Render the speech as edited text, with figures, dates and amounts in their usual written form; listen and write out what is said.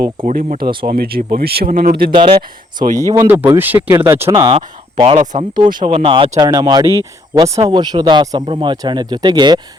ಕೋಡಿಮಠದ ಸ್ವಾಮೀಜಿ ಭವಿಷ್ಯವನ್ನು ನುಡಿದಿದ್ದಾರೆ. ಸೊ ಈ ಒಂದು ಭವಿಷ್ಯ ಕೇಳಿದ ಜನ ಬಹಳ ಸಂತೋಷವನ್ನು ಆಚರಣೆ ಮಾಡಿ ಹೊಸ ವರ್ಷದ ಸಂಭ್ರಮಾಚರಣೆ ಜೊತೆಗೆ.